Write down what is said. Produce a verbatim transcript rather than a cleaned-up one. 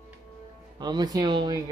I'm gonna.